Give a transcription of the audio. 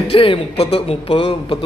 30 30.